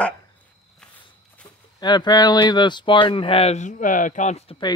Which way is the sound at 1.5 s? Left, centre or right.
Centre.